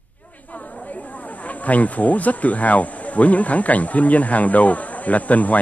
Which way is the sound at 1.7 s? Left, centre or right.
Left.